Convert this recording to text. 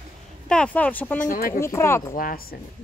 Да, flour, чтобы оно не crack. Glass in it.